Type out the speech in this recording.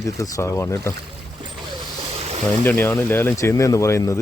ആദ്യത്തെ സ്രാവാണ് കേട്ടോ. ആന്റണിയാണ് ലേലം ചെയ്യുന്നതെന്ന് പറയുന്നത്.